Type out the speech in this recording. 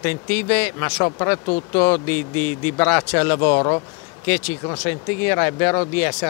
Manutentive, ma soprattutto di braccia al lavoro che ci consentirebbero di essere